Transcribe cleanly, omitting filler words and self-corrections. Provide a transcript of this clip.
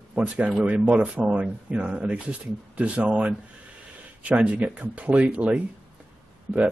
Once again, where we're modifying, you know, an existing design, changing it completely, but